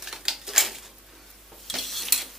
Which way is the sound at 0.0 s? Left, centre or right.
Centre.